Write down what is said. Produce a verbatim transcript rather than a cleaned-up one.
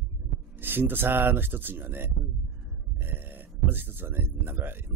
しんどさの一つにはね、うん。えー、まず一つはね、なんか、